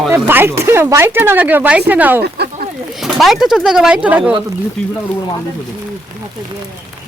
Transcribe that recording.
বাইকটা নাও, বাইকটা নাও কাকিমা, বাইকটা নাও, বাইকটা চলতে দেখো, বাইকটা দেখো। 200-300 টাকার উপরে মাল দিয়েছে তো।